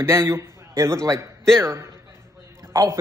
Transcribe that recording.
McDaniel, it looked like their offense.